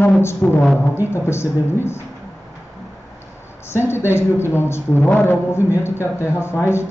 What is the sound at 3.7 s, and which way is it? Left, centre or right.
A man's voice, left.